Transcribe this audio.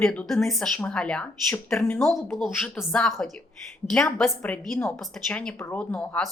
Уряду Дениса Шмигаля, щоб терміново було вжито заходів для безперебійного постачання природного газу.